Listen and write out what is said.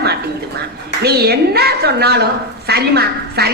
மாட்டேங்குதுமா. நீ என்ன சொன்னாலும் சரிம்மா சரி.